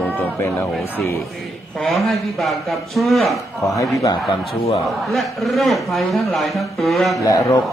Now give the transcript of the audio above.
จงเป็นอโหสิ ขอให้วิบากกรรมชั่ว ขอให้วิบากกรรมชั่ว และโรคภัยทั้งหลายทั้งปวง และโรค